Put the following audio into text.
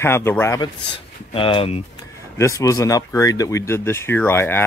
Have the rabbits. This was an upgrade that we did this year. I